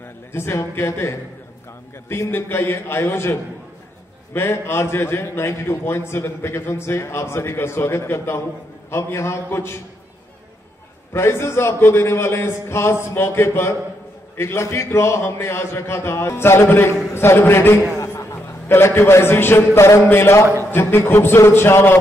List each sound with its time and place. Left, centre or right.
0.3 s a man's voice: left
11.1 s a man's voice: left